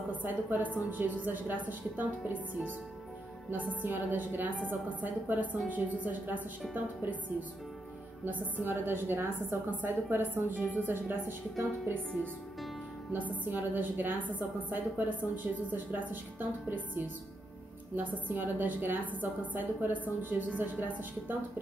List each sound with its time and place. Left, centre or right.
0.1 s a woman's voice: right
8.6 s a woman's voice: right
9.7 s a woman's voice: right
13.4 s a woman's voice: right